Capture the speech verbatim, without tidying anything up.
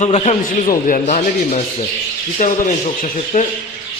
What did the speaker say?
Bırakan dişimiz oldu yani, daha ne diyeyim ben size. Cidden o da beni çok şaşırttı.